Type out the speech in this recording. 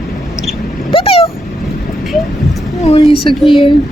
Pew pew. Oh, he's so cute.